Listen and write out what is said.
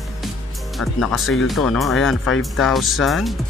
At naka-sale to, no? Ayan, 5,000.